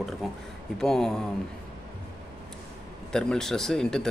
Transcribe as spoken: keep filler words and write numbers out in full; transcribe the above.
போட்டிருக்கோம். இப்போ thermal stress into.